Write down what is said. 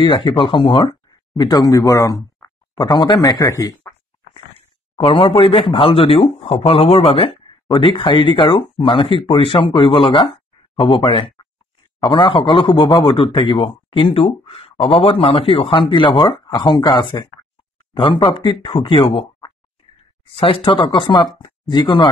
ৰাশিফলসমূহৰ বিতং বিৱৰণ। প্ৰথমতে মেষ ৰাশি। কৰ্মৰ পৰিৱেশ ভাল যদিও সফল হ'বৰ বাবে অধিক শাৰীৰিক আৰু মানসিক পৰিশ্ৰম কৰিব লগা হ'ব পাৰে। আপোনাৰ সকলো শুভভাৱ অটুট থাকিব, কিন্তু অবাবত মানসিক অশান্তি লাভৰ আশংকা আছে। ধনপ্ৰাপ্তিত সুখী হ'ব। স্বাস্থ্যত অকস্মাত যিকোনো।